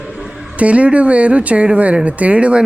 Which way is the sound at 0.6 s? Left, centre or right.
Right.